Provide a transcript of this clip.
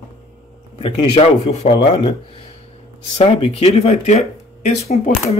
Para quem já ouviu falar, né, sabe que ele vai ter esse comportamento.